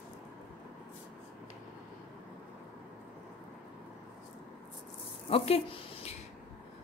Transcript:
Okay.